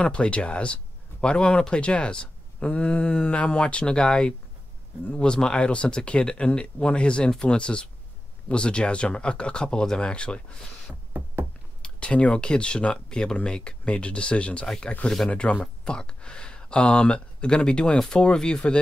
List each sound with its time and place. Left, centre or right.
0.0 s speech: left
11.8 s speech: left